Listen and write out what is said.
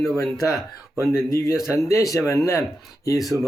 ಎನ್ನುವಂಥ ಒಂದು ದಿವ್ಯ ಸಂದೇಶವನ್ನು ಈ ಶುಭ.